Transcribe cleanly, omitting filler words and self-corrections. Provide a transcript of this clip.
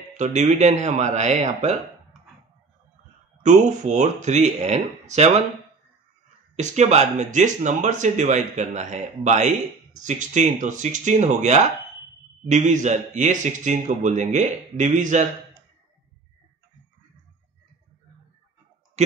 तो डिविडेंड है हमारा है यहाँ पर 2, 4, 3 एंड 7। इसके बाद में जिस नंबर से डिवाइड करना है बाई 16, तो 16 हो गया डिवीजर, ये 16 को बोलेंगे डिवीजर।